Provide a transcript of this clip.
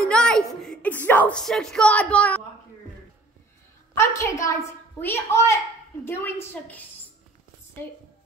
Knife. It's so subscribe. Okay, guys, we are doing.